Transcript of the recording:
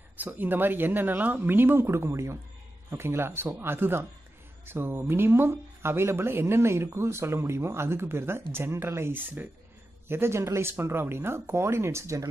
So இந்த மாதிரி என்னென்னலாம் மினிமம் கொடுக்க முடியும், ஓகேங்களா? ஸோ அதுதான். ஸோ மினிமம் அவைலபிளாக என்னென்ன இருக்குன்னு சொல்ல முடியுமோ அதுக்கு பேர் தான் ஜென்ரலைஸ்டு. எதை ஜென்ரலைஸ் பண்ணுறோம் அப்படின்னா கோஆர்டினேட்ஸ்.